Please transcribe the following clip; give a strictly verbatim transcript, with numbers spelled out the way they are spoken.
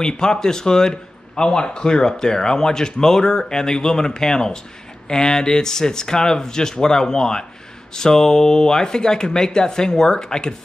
When you pop this hood, I want it clear up there. I want just motor and the aluminum panels. And it's, it's kind of just what I want. So I think I could make that thing work. I could